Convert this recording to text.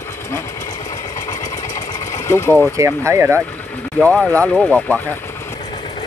Đó. Chú cô xem thấy rồi đó, gió lá lúa quạt quạt á.